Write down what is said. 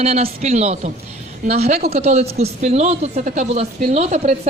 Мене на спільноту. На греко-католицьку спільноту, це така була спільнота при